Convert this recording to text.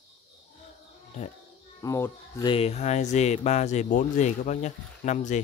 Đấy. 1 dề, 2 dề, 3 dề, 4 dề các bác nhé, 5 dề.